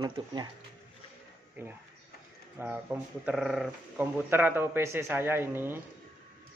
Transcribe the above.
Penutupnya. Ini. Nah, komputer atau PC saya ini.